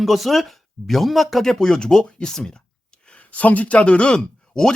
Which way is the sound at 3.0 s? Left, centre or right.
Left.